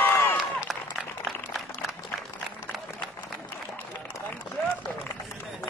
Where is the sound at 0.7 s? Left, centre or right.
Centre.